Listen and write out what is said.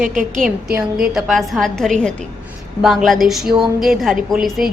કે કેમ તે અંગે તપાસ હાથ ધરી હતી. બાંગ્લાદેશીઓ અંગે ધારી પોલીસે